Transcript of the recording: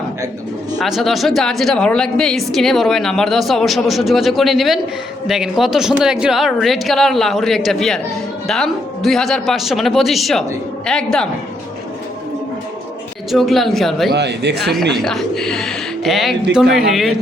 একদম। আচ্ছা দর্শক, যার যেটা ভালো লাগবে স্ক্রিনে বড় ভাই নাম্বার দেওয়া আছে, অবশ্যই অবশ্যই যোগাযোগ করে নেবেন। দেখেন কত সুন্দর একজোড়া রেড কালার লাহোরের একটা পেয়ার, দাম 2500, মানে 2500 একদম। চোখ লাল কালার ভাই। ভাই, দেখছেন নি? একদমই রেড।